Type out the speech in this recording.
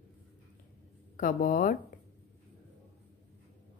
Cupboard.